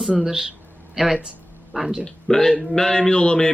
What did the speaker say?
Mısındır? Evet. Bence. Ben emin olamayabilirim.